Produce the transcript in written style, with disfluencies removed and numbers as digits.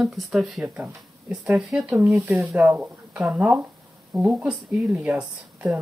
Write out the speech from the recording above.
Эстафета. Эстафету мне передал канал Лукас и Ильяс.